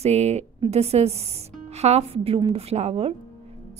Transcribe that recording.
Say this is half bloomed flower.